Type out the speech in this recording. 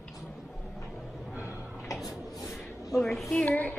Over here